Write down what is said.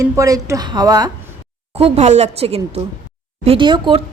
পরে একটু হাওয়া, খুব ভাল লাগছে কিন্তু। ভিডিও।